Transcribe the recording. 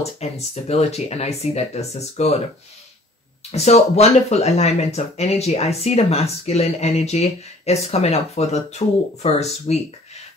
And stability. And I see that this is good. So wonderful alignment of energy. I see the masculine energy is coming up for the two first week.